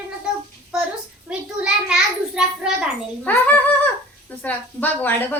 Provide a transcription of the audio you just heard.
तर परूस मी तुला ना दुसरा फ्रॉक आणेल. हा, हा, हा, हा. दुसरा बघ, वाड बघ.